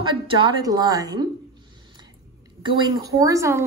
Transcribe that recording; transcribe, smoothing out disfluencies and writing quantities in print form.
A dotted line going horizontally.